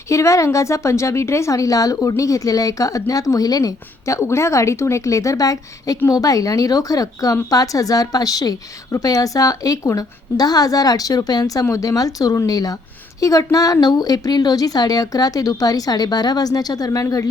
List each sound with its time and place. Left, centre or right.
0.1 s speech: left
11.7 s speech: left